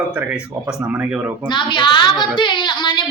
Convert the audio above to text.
ಹೋಗ್ತಾರೆ ಗೈಸ್, ವಾಪಸ್ ನಮ್ಮ ಮನೆಗೆ ಬರಬೇಕು. ನಾವ್ ಯಾವತ್ತೂ ಹೇಳಿಲ್ಲ ಮನೆ.